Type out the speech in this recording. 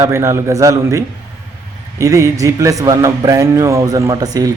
54 గజాలు ఉంది. ఇది G+1 brand new house అనమాట సేల్.